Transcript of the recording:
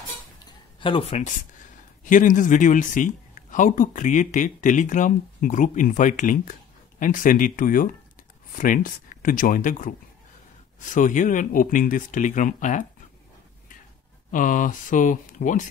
Hello friends, here in this video we'll see how to create a Telegram group invite link and send it to your friends to join the group. So here I am opening this Telegram app. So once